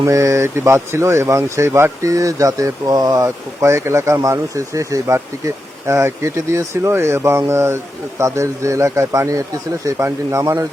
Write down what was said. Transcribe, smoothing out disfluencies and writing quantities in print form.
একটি বাঁধ ছিল এবং সেই বাঁধটি যাতে কয়েক এলাকার মানুষ এসে সেই বাঁধটিকে কেটে দিয়েছিল এবং তাদের যে এলাকায় পানি আটকে ছিল সেই পানিটি নামানোর।